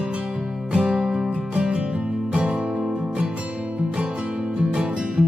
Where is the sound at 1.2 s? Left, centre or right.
Right.